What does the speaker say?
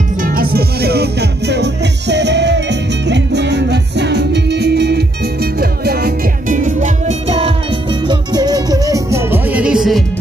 A su parejita. Esperé que vuelvas a mí. Ahora que a mi lado estás, no te dejaré. Oye, dice.